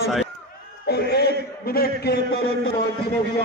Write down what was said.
और 1 मिनट के अंदर अंदर टीमों की।